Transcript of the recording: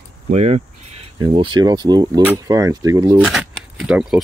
Layer, and we'll see what else Lou finds. Dig with Lou. Dump close.